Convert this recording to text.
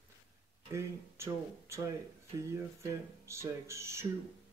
1, 2, 3, 4, 5, 6, 7.